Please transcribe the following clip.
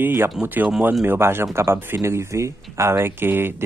Y ap moute yon mòn, men yo pa janm kapab fin rive avèk.